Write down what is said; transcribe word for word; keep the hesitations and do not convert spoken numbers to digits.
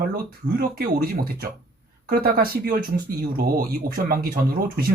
더럽게 오르지 못했죠. 그러다가 십이월 중순 이후로 이 옵션 만기 전후로 조심.